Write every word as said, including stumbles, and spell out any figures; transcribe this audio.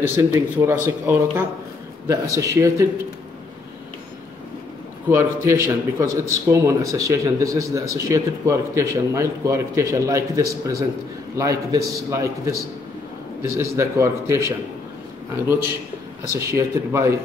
Descending thoracic aorta, the associated coarctation, because it's common association. This is the associated coarctation, mild coarctation like this present, like this, like this. This is the coarctation, and which associated by.